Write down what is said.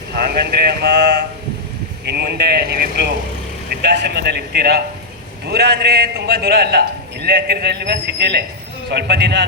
ಹಾಗಂದ್ರೆ ಅಮ್ಮ, ಇನ್ ಮುಂದೆ ನೀವಿಬ್ರು ವೃದ್ಧಾಶ್ರಮದಲ್ಲಿ ಇರ್ತೀರಾ? ದೂರ ಅಂದ್ರೆ ತುಂಬಾ ದೂರ ಅಲ್ಲ, ಇಲ್ಲೇ ಹತ್ತಿರದಲ್ಲಿ ಸಿಟಿಯಲ್ಲೇ ಸ್ವಲ್ಪ ದಿನ.